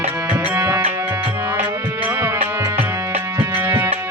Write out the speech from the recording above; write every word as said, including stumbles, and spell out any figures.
(no speech)